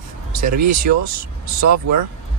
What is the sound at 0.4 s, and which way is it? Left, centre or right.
Speech, right.